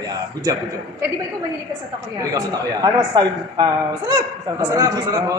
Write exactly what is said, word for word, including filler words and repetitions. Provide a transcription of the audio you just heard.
Good job, good job. Eh, di ba ikaw mahilig ka sa takoyaki? Mahilig ako sa takoyaki. Ano masasabi mo? Ah, Masarap! Masarap, masarap.